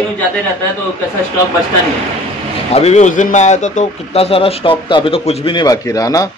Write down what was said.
जाते रहता है तो कैसा स्टॉक बचता नहीं है। अभी भी उस दिन मैं आया था तो कितना सारा स्टॉक था, अभी तो कुछ भी नहीं बाकी रहा ना।